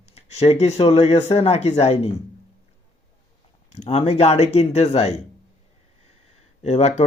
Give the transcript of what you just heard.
সে কি চলে গেছে নাকি যায়নি? আমি গাড়ি কিনতে চাই। এ বাক্য।